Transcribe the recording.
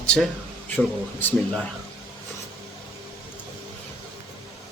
হচ্ছে শুরু করবো, বিসমিল্লাহ।